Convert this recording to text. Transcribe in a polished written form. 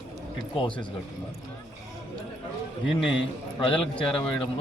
TIDCO houses కట్టున్నారు. దీన్ని ప్రజలకు చేరవేయడంలో.